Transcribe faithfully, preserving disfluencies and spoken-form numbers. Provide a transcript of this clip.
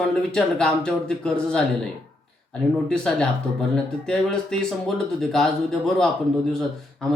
विचारलं का आमच्यावरती कर्ज झालेलं आहे आणि नोटीस आली हप्ता भरण्यात, तर त्यावेळेस ते संबोधत होते का आज उद्या भरू आपण दोन दिवसात. आम्हाला.